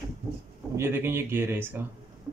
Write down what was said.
ये देखें, ये गियर है इसका।